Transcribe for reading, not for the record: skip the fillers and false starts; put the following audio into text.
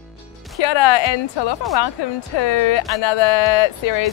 Kia ora and talofa, welcome to another series.